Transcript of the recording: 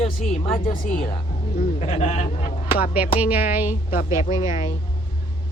จังซี่มาจังซี่ล่ะ อืม ตอบแบบง่ายๆ ตอบแบบง่ายๆ